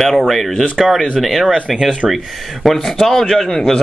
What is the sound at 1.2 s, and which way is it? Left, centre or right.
Speech, centre.